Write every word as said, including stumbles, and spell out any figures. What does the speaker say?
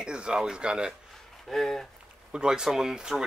It's always kind of, eh, looked like someone threw a